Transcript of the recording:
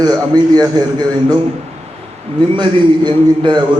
அமைதியாக இருக்க வேண்டும். நிம்மதி என்கின்ற ஒரு